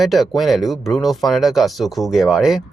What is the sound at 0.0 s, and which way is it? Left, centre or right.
Speech, centre.